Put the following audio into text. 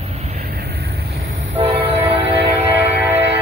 (no speech)